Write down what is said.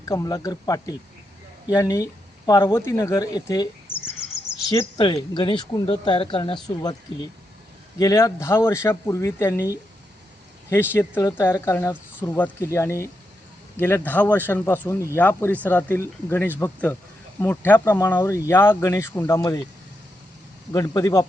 कमलाकर पाटील यांनी पार्वतीनगर येथे शेततळे गणेशकुंड तयार करण्यास सुरुवात केली. गेल्या 10 वर्षापूर्वी त्यांनी हे शेततळं तयार करण्यास सुरुवात केली आणि गेल्या 10 वर्षांपासून या परिसरातील गणेश भक्त मोठ्या प्रमाणावर या गणेश कुंडामध्ये गणपती बाप्पा.